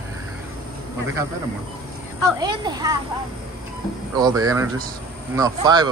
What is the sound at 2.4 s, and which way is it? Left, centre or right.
Speech, centre.